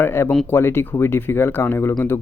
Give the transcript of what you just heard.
এবং কোয়ালিটি খুবই ডিফিকাল্ট, কারণ এগুলো কিন্তু।